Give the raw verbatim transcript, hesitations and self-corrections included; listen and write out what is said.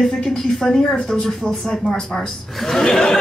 Significantly funnier if those were full-size Mars bars.